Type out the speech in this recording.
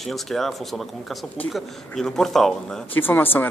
Que é a função da comunicação pública, e no portal, né? Que informação era?